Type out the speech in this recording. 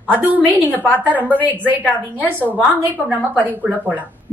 அதுவுமே நீங்க பார்த்தா ரொம்பவே எக்ஸைட் ஆவீங்க. சோ வாங்க இப்ப நம்ம பதிவுக்குள்ள போலாம்.